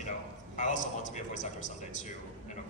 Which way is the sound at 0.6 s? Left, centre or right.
Left.